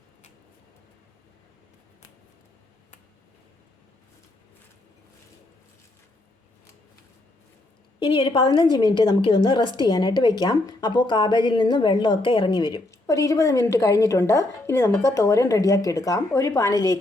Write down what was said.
ഇനി ഒരു 15 മിനിറ്റ് നമുക്കിതൊന്ന് റെസ്റ്റ് ചെയ്യാനായിട്ട് വെക്കാം. അപ്പോൾ കാബേജിൽ നിന്ന് വെള്ളമൊക്കെ ഇറങ്ങി വരും. ഒരു 20 മിനിറ്റ് കഴിഞ്ഞിട്ടുണ്ട്. ഇനി നമുക്ക് തോരൻ റെഡിയാക്കി എടുക്കാം. ഒരു പാനിലേക്ക്